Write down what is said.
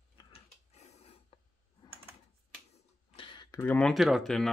Kad ga montirate na